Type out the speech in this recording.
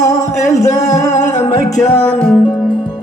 Elde mekan.